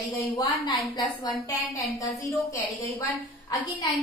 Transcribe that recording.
गई 1, 9 प्लस 1 10, 10 का 0, कैरी गई 1, अगेन 9।